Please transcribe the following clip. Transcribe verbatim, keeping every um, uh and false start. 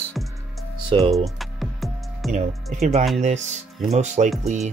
So, you know, if you're buying this, you're most likely